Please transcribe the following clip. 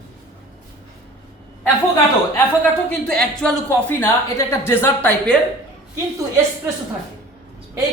Affogato, affogato কিন্তু actually coffee না, এটা একটা ডেজার্ট টাইপের, কিন্তু এসপ্রেসো থাকে। এই।